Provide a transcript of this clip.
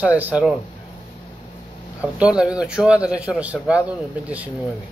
De Sarón. Autor David Ochoa, Derecho Reservado, 2019.